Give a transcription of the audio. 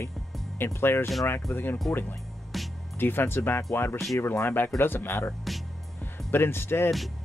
and players interact with it accordingly. Defensive back, wide receiver, linebacker, doesn't matter. But instead,